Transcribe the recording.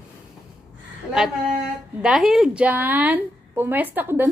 Salamat! Dahil dyan, pumwesto ko doon.